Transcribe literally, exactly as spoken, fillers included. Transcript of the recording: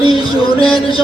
শুনেন।